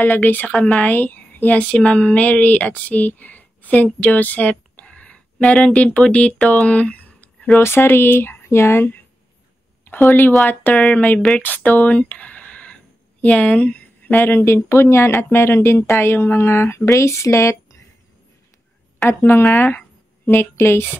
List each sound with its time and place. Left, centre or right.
0.0 s a woman's voice: left; by 5.7 s centre
5.7 s a woman's voice: left
7.5 s speech: left
10.0 s a woman's voice: left
13.2 s a sound: left
14.1 s speech: left
15.2 s speech: left
16.8 s speech: left
19.0 s speech: left